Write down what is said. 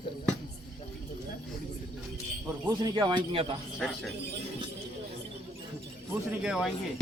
ஒரு பூசணிக்காய் வாங்கிக்கங்க தான். சரி சரி. பூசணிக்காய் வாங்கி.